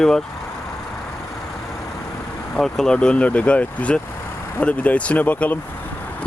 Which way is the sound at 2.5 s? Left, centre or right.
Centre.